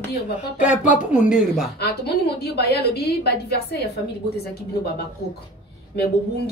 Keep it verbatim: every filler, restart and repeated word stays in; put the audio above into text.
Ke papa Mondirba. Ah, tomoni Mondirba ye alobi baadversaire ya famille libota ezalaki bino babakoko, mais bobungi.